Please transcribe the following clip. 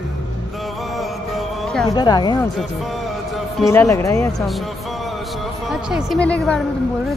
क्या? इधर आ गए हम सच में, मेला लग रहा है यार सामने। अच्छा, इसी मेले के बारे में तुम बोल रहे।